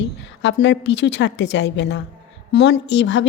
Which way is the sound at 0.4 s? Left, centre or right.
Left.